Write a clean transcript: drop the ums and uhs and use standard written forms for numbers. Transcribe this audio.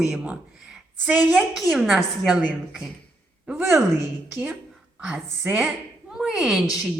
Це які в нас ялинки? Великі, а це менші.